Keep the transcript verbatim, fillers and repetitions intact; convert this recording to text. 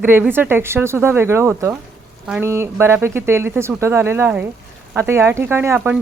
ग्रेव्हीचं टेक्स्चरसुद्धा वेगळं होतं आणि बऱ्यापैकी तेल इथे सुटत आलेलं आहे. आता या ठिकाणी आपण.